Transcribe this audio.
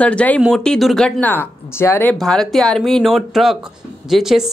સર્જાઈ મોટી દુર્ઘટના, જ્યારે ભારતીય આર્મીનો ટ્રક જે છે.